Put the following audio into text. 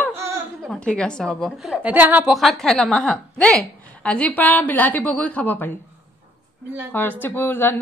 অঁ, ঠিক আছে, হ'ব। এতিয়া আহা, প্ৰসাদ খাই ল'ম আহা দেই। আজিৰ পৰা বিলাতী বগৰী খাব পাৰি সৰস্বতী পূজাৰ।